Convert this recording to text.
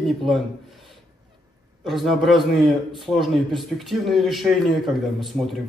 План. Разнообразные сложные перспективные решения, когда мы смотрим.